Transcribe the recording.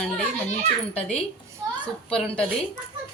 అండి, మంచిగా ఉంటుంది, సూపర్ ఉంటుంది.